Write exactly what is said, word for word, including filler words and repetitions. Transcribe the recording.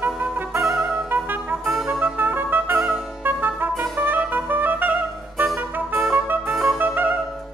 (no speech)